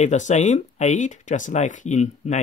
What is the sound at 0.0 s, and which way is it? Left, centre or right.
Speech, left.